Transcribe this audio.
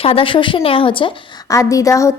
সাদা সর্ষে নেওয়া হচ্ছে। আর দিদা হচ্ছে।